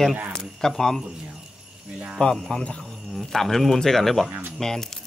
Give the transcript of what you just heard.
กับหอม ป้อมหอม ตำให้มันมุนใส่กันเลยบ่ แม่น